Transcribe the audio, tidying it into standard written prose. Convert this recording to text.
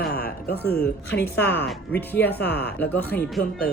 ก็คือคณิตศาสตร์ วิทยาศาสตร์ แล้วก็คณิตเพิ่มเติม